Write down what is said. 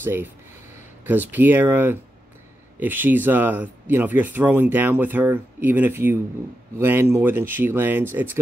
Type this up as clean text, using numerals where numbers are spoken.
Safe. Because Pereira, if she's, you know, if you're throwing down with her, even if you land more than she lands, it's